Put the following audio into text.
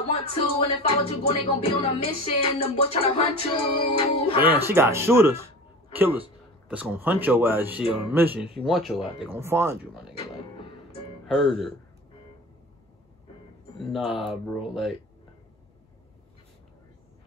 Want to, and if I want you going, they gon' be on a mission. Them boys tryna hunt you. Damn, she got shooters, killers that's gonna hunt your ass. She on a mission. She want your ass, they gonna find you, my nigga. Like, heard her. Nah, bro, like.